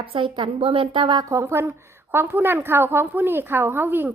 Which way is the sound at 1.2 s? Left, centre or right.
Right.